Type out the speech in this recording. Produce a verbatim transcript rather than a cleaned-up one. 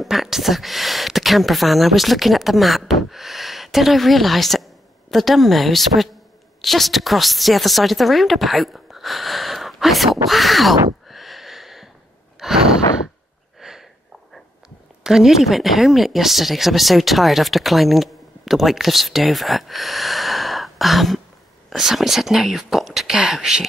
Back to the, the camper van, I was looking at the map. Then I realised that the Dunmows were just across the other side of the roundabout. I thought, wow. I nearly went home yesterday because I was so tired after climbing the White Cliffs of Dover. Um, somebody said, no, you've got to go. She